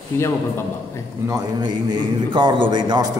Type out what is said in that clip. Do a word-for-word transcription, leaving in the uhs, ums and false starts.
Chiudiamo col babà. Eh. No, in, in, in ricordo dei nostri.